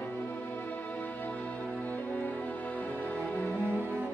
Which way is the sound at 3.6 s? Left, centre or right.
Right.